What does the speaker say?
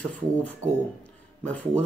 सफ़ूफ़ को महफूज।